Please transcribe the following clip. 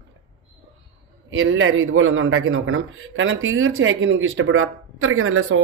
എല്ലാവരും ഇതുപോലെ ഒന്ന് ഉണ്ടാക്കി നോക്കണം. കാരണം തീർച്ചയായിട്ടും നിങ്ങൾക്ക് ഇഷ്ടപ്പെടും. അത്രയ്ക്ക് നല്ല.